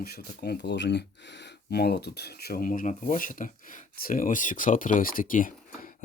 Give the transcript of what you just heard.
Що в такому положенні мало тут чого можна побачити. Це ось фіксатори ось такі.